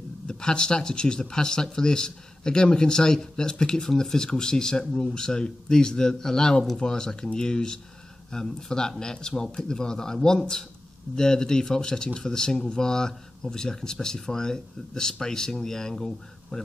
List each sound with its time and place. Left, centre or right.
0.3 s speech: centre